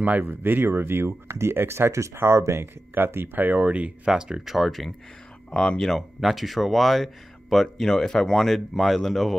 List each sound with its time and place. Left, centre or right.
0.2 s speech: right
2.6 s speech: right
4.1 s speech: centre
4.6 s speech: centre
5.5 s speech: centre